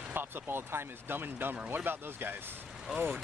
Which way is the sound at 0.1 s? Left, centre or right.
Right.